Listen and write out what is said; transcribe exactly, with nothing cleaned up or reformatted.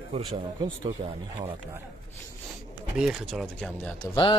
Ko'rishingiz mumkin stoykalarning holatlari. Bexijolat ukam deyapti va.